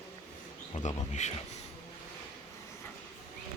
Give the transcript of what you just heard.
Podoba mi się.